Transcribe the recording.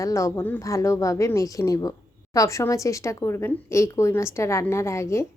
লবণ ভালোভাবে মেখে নেব। সবসময় চেষ্টা করবেন এই কই মাছটা রান্নার আগে।